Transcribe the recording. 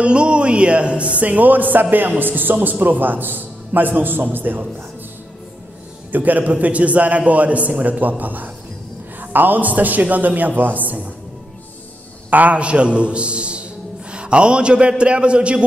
Aleluia! Senhor, sabemos que somos provados, mas não somos derrotados. Eu quero profetizar agora, Senhor, a tua palavra. Aonde está chegando a minha voz, Senhor? Haja luz. Aonde houver trevas, eu digo: